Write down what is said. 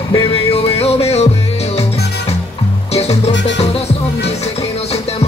Bebé, yo veo, veo, veo que es un rompecorazón, dice que no siente amor.